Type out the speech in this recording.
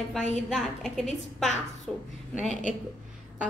Vai dar aquele espaço, né?